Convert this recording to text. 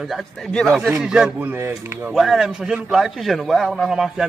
Byen pase ti jèn. Grangou nèg, m grangou. Wè, m sonje look la, ti jèn. Wè, on a mafya.